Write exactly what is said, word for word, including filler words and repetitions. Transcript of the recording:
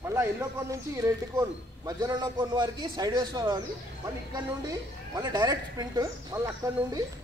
మళ్ళీ yellow cone నుంచి ఈ రెడ్ కోన్ మధ్యలో ఉన్న కోన్ వారికి సైడ్ వేస్లో రావాలి. మళ్ళీ ఇక్కడ నుండి మళ్ళీ డైరెక్ట్ స్ప్రింట్, మళ్ళీ అక్కడ నుండి.